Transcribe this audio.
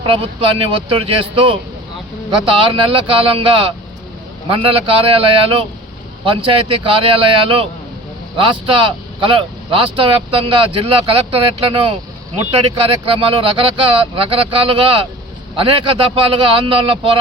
ప్రభుత్వాన్ని ఒత్తిడి చేస్తూ గత 6 నెలల కాలంగా మండల కార్యాలయాలు, పంచాయతీ కార్యాలయాలు, రాష్ట్ర వ్యాప్తంగా జిల్లా కలెక్టరేట్లను ముట్టడి కార్యక్రమాలు రకరకాలుగా అనేక దఫాలుగా ఆందోళన.